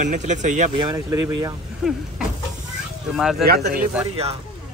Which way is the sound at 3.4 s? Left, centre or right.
Right.